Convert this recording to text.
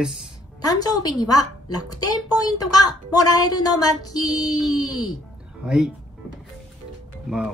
す。誕生日には楽天ポイントがもらえるの巻。はい。まあ。